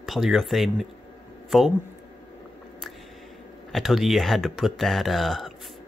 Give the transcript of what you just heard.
Polyurethane foam. I told you you had to put that